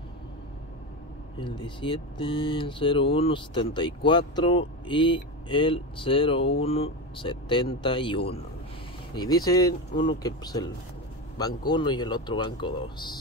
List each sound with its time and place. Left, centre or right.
1.4 s speech: centre